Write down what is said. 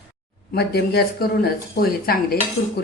मध्यम गॅस करूनच पोहे चांगले कुरकुरीत.